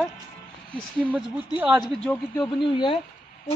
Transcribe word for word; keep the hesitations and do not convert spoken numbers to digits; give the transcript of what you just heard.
इसकी मजबूती आज भी जो की त्यों बनी हुई है।